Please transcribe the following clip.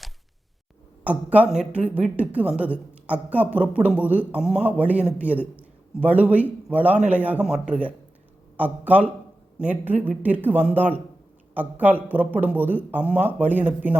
அக்கா நேற்று வீட்டுக்கு வந்தது. அக்கா புறப்படும்போது அம்மா வழியனுப்பியது. வழுவை வழாநிலையாக மாற்றுக. அக்காள் நேற்று வீட்டிற்கு வந்தாள். அக்காள் புறப்படும்போது அம்மா வழியனுப்பினாள்.